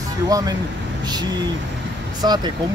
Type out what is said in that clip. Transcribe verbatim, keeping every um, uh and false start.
Oameni și sate, comune.